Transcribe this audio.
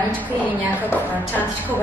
Или някаква чантичка.